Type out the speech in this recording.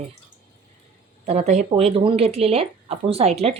तर आता हे पोहे धुवून घेतलेले आहेत, आपण साईडला.